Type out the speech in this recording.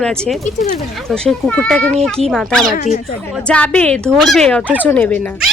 আছে, তো সেই কুকুরটাকে নিয়ে কি মাতামাতি, ও যাবে ধরবে অথচ নেবে না।